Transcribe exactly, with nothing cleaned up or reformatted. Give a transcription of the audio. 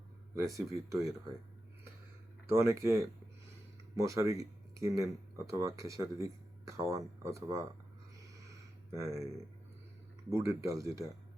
Recipe তৈরি হয়। তো অনেকে মশারি কিনেন অথবা খেসারি দিয়ে খাওয়ান অথবা বুটের ডাল যেটা।